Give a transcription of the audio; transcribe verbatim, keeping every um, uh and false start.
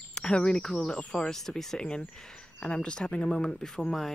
A really cool little forest to be sitting in, and I'm just having a moment before my